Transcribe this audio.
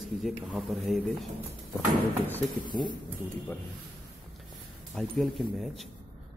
कीजिए कहाँ पर है ये देश और हमारे देश से कितनी दूरी पर है। आईपीएल के मैच।